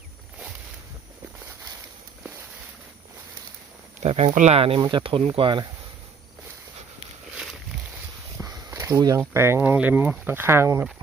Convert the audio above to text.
แต่แพงโกลานี่มันจะทนกว่านะ ดูอย่างแปลงเล็มข้างๆครับ